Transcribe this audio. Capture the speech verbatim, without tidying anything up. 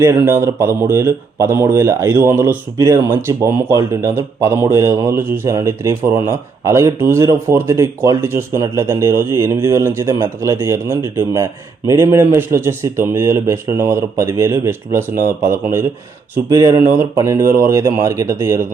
ఉండే మాత్రం పదమూడు వేలు, పదమూడు వేల ఐదు వందలు. సుపీరియర్ మంచి బొమ్మ క్వాలిటీ ఉంటే మాత్రం పదమూడు వేల ఐదు వందలు చూశానండి three four one. అలాగే two zero four three quality చూసుకున్నట్లయితే అండి, ఈరోజు ఎనిమిది వేల నుంచి అయితే మెతకలు అయితే జరుగుతుందండి. ఇటు మీడియం మీడియం బెస్ట్లు వచ్చేసి తొమ్మిది వేలు, బెస్ట్ ఉండే మాత్రం పదివేలు, బెస్ట్ ప్లస్ ఉన్న పదకొండు వేలు, సుపీరియర్ ఉండే మాత్రం పన్నెండు వేల వరకు అయితే మార్కెట్ అయితే జరుగుతుంది.